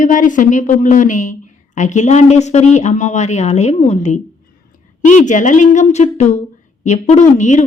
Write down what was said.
వారి సమీపంలోనే అఖిలాండేశ్వరి అమ్మవారి ఆలయం ఉంది. ఈ జలలింగం చుట్టూ ఎప్పుడూ నీరు